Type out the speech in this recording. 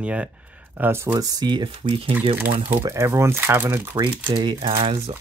Yet. So let's see if we can get one. Hope everyone's having a great day as